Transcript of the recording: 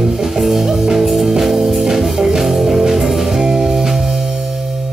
(no speech)